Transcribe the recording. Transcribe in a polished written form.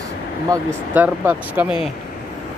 Mag-Starbucks kami.